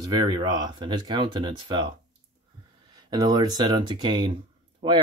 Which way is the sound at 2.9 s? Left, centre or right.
Centre.